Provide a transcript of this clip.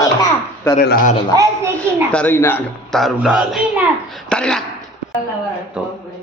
તરેલા હારેલા. તરી નાખ, તારું ડાલ તરી નાખ. તો.